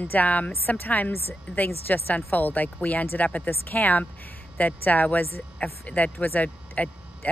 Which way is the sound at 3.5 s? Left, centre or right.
Left.